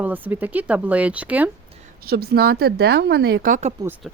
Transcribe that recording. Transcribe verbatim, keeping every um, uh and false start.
Собі такі таблички, щоб знати, де в мене яка капусточка.